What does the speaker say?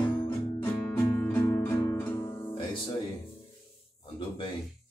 É isso aí. Mandou bem.